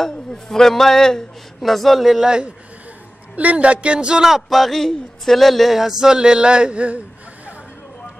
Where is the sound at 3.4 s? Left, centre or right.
Right.